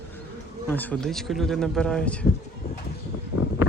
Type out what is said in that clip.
Ось водичку люди набирають.